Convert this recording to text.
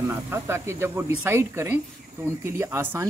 था ताकि जब वो डिसाइड करें तो उनके लिए आसानी।